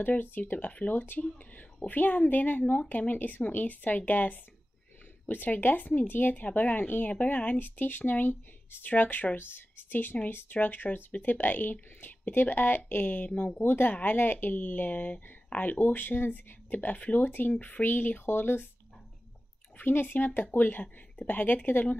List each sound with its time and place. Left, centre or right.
0.0 s speech: left
7.5 s a woman's voice: left
13.3 s speech: left
13.6 s speech: left
15.8 s speech: left
19.8 s speech: left